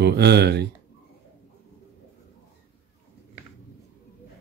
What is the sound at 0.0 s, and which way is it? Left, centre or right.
Speech, right.